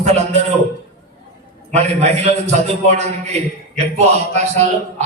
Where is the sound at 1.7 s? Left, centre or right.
Right.